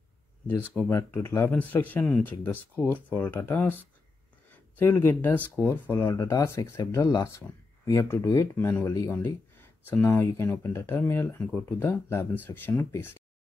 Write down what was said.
Just go back to the lab instruction and check the score for the task. So you will get the score for all the tasks except the last one. We have to do it manually only. So now you can open the terminal and go to the lab instruction and paste.